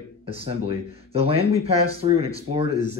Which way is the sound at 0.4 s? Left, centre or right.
Centre.